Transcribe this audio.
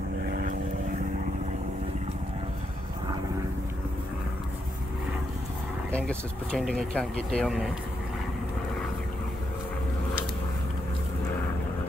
Angus is pretending he can't get down there.